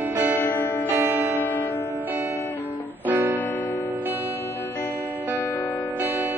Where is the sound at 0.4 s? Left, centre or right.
Left.